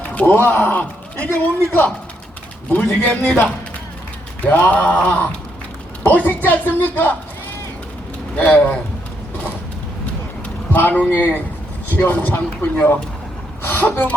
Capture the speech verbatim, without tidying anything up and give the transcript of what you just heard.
와, 이게 뭡니까? 무지개입니다. 야, 멋있지 않습니까? 네. 반응이 시원찮군요. 하도.